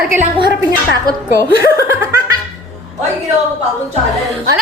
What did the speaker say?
Kailangan ko harapin yung takot ko. Oy, ginawa mo pa akong challenge.